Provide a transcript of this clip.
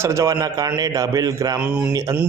સર્જાવાના કારણે ડાભેલ ગ્રામની અંદર.